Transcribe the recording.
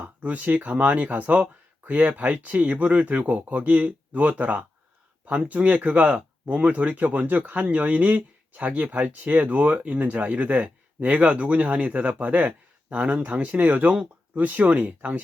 룻이 가만히 가서 그의 발치 이불을 들고 거기 누웠더라. 밤중에 그가 몸을 돌이켜 본즉 한 여인이 자기 발치에 누워 있는지라. 이르되 네가 누구냐 하니 대답하되 나는 당신의 여종 룻이오니.